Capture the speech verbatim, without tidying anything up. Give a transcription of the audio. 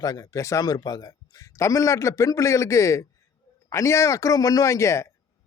பேசாமல் இருப்பாங்க. தமிழ்நாட்டில் பெண் பிள்ளைகளுக்கு அநியாயம் அக்கிரமம் பண்ணுவாங்க.